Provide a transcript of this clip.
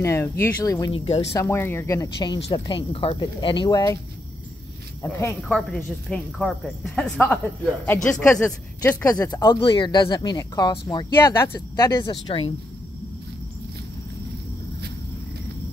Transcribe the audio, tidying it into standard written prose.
Know, usually when you go somewhere, you're going to change the paint and carpet anyway. And paint and carpet is just paint and carpet. That's all. Yeah, and just because it's uglier doesn't mean it costs more. Yeah, that is a stream.